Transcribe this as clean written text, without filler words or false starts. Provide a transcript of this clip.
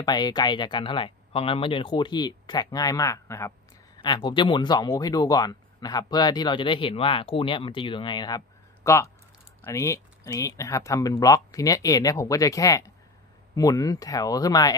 ไปไกลจากกันเท่าไหร่ เพราะงั้นมันจะเป็นคู่ที่ track ง่ายมากนะครับ อ่ะผมจะหมุน2 move ให้ดูก่อนนะครับ เพื่อที่เราจะได้เห็นว่าคู่นี้มันจะอยู่ยังไงนะครับ ก็ อันนี้นะครับทำเป็นบล็อกทีนี้ edge เนี่ยผมก็จะแค่ หมุนแถวขึ้นมา